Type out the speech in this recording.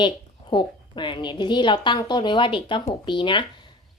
ด็ก6เนี่ยที่เราตั้งต้นไว้ว่าเด็กตั้ง 6 ปีนะ